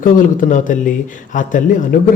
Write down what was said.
తెలుసుకోగలుగుతున్నావు తల్లి. ఆ తల్లి అనుగ్రహం.